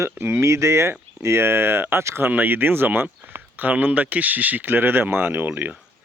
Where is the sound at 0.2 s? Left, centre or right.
Right.